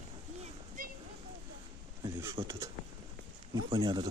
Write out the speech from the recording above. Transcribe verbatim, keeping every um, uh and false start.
Или что тут? Непонятно.